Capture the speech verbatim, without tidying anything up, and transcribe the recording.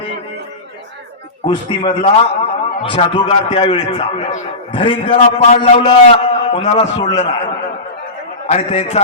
कुस्तीमधला जादूगार त्यावेळेचा. धरीन त्याला पाड लावलं, कोणाला सोडलं नाही आणि त्यांचा.